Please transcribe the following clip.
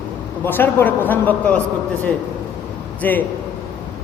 তো বসার পরে প্রধান বক্তা ওয়াজ করতেছে যে।